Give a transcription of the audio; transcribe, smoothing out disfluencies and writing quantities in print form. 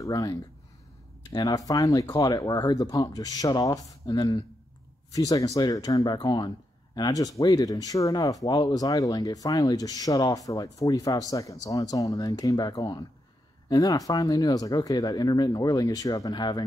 Running. And I finally caught it where I heard the pump just shut off, and then a few seconds later it turned back on. And I just waited, and sure enough, while it was idling, it finally just shut off for like 45 seconds on its own and then came back on. And then I finally knew, I was like, okay, that intermittent oiling issue I've been having.